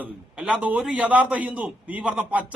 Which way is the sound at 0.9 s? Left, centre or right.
Right.